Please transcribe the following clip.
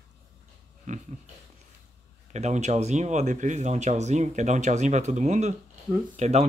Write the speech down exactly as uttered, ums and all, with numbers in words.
Quer dar um tchauzinho, Valdeir, pra eles? Dar um tchauzinho? Quer dar um tchauzinho pra todo mundo? Hum? Quer dar um